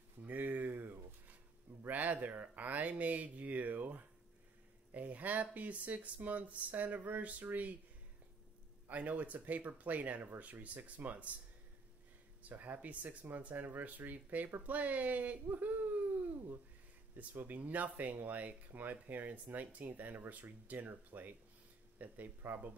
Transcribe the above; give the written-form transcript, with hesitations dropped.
No. Rather, I made you a happy 6 months anniversary. I know it's a paper plate anniversary, 6 months. So happy 6 months anniversary paper plate! Woohoo! This will be nothing like my parents' 19th anniversary dinner plate that they probably